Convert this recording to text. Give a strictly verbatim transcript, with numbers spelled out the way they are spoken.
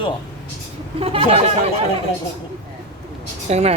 เหรอ ใช่ใช่ใช่ อย่างไหน